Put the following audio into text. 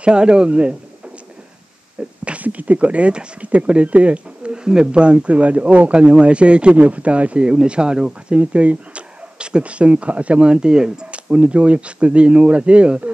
シャロめ助けてくれ助けてくれてめバンクまで狼まえせきめふたしうねシャロかせみてプスクプスンかさまんてうね上プスクでのらせ。